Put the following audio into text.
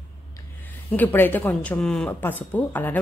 ఇంక ఇప్పుడైతే కొంచెం పసుపు అలానే.